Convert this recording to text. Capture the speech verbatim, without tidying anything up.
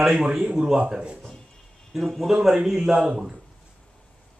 நடைமுறையை உருவாக்க வேண்டும். இது முதல் வரைவில் இல்லாத ஒன்று.